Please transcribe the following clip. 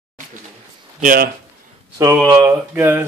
Yeah. So, guys.